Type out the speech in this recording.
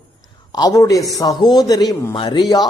அவருடைய சகோதரி மரியா.